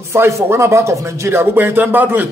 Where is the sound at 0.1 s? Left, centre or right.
Right.